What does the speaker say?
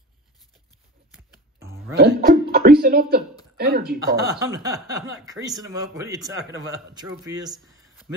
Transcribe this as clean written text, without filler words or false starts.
All right. Don't quit creasing up the energy cards. I'm not creasing them up. What are you talking about? Tropius.